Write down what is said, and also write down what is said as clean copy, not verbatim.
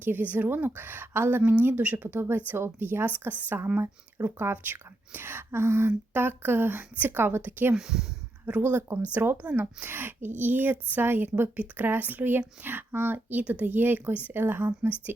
Візерунок, але мені дуже подобається обв'язка саме рукавчика. Так цікаво, таким руликом зроблено, і це якби підкреслює і додає якоїсь елегантності.